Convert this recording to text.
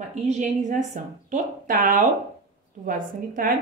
Higienização total do vaso sanitário.